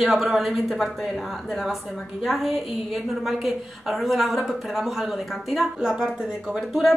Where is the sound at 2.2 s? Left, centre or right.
Centre.